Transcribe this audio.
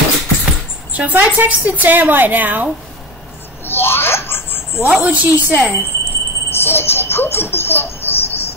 So if I texted Sam right now, Yeah? what would she say? She would say poopy.